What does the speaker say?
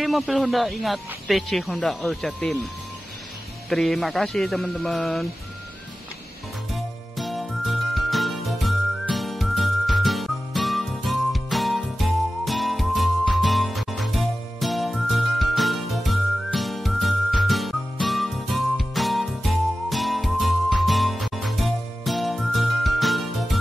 Mobil Honda ingat TC Honda All Jatim. Terima kasih teman-teman.